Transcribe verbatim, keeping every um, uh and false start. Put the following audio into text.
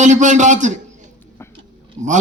వెళ్ళిపోయింది రాత్రి.